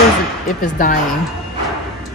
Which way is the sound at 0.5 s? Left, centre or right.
Left.